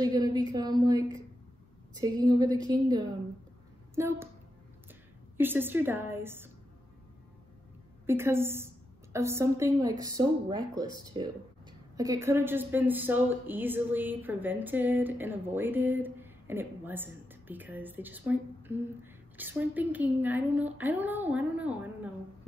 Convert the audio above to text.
Gonna become like taking over the kingdom. Nope. Your sister dies because of something like so reckless too. Like it could have just been so easily prevented and avoided, and it wasn't because they just weren't thinking. I don't know. I don't know. I don't know. I don't know.